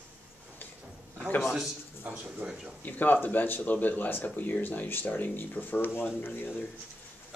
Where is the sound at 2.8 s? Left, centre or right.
Left.